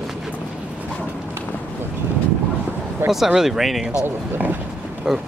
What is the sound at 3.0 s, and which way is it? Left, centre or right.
Speech, right.